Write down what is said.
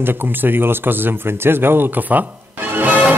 De com se diu les coses en francès, veu el que fa?